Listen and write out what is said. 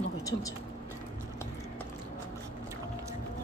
먹어요, 천천히.